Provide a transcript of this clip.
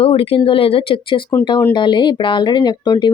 ఉడికిందో లేదో చెక్ చేసుకుంటూ ఉండాలి. ఇప్పుడు ఆల్రెడీ నాకు 20